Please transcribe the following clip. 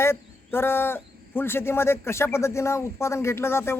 आहेत. तर फुलशेतीमध्ये कशा पद्धतीनं उत्पादन घेतलं जातं?